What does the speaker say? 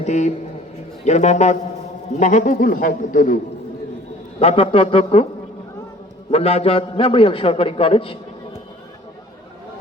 জনাব মোহাম্মদ মাহবুবুল হক দুলু, ভারপ্রাপ্ত অধ্যক্ষ, মোল্লা আজাদ মেমোরিয়াল সরকারি কলেজ।